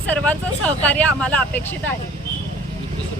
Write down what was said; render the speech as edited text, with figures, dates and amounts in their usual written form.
सर्वांचं सहकार्य आम्हाला अपेक्षित आहे.